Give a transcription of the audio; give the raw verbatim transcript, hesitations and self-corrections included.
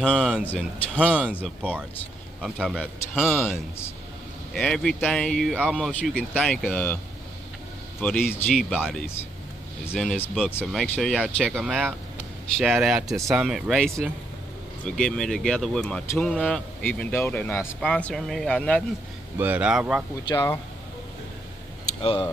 Tons and tons of parts. I'm talking about tons. Everything you almost you can think of for these G-bodies is in this book. So make sure y'all check them out. Shout out to Summit Racing for getting me together with my tune-up, even though they're not sponsoring me or nothing. But I rock with y'all. Uh,